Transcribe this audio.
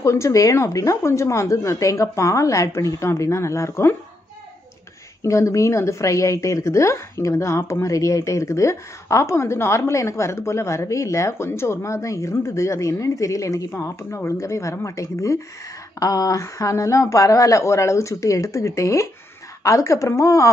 கொஞ்சம் வேணும் அப்படின்னா கொஞ்சமாக வந்து தேங்காய் பால் ஆட் பண்ணிக்கிட்டோம் அப்படின்னா நல்லாயிருக்கும். இங்கே வந்து மீன் வந்து ஃப்ரை ஆகிட்டே இருக்குது. இங்கே வந்து ஆப்பமாக ரெடி ஆகிட்டே இருக்குது. ஆப்பம் வந்து நார்மலாக எனக்கு வரது போல் வரவே இல்லை, கொஞ்சம் ஒரு மாதிரி தான் இருந்தது. அது என்னன்னு தெரியல எனக்கு. இப்போ ஆப்பம்லாம் ஒழுங்காகவே வர மாட்டேங்குது. ஆனாலும் பரவாயில்ல, ஓரளவு சுட்டு எடுத்துக்கிட்டேன். அதுக்கப்புறமா.